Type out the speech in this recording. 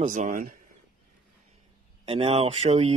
Amazon, and now I'll show you.